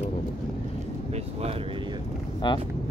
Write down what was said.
Miss ladder, idiot. Huh?